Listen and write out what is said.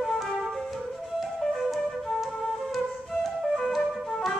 (no speech)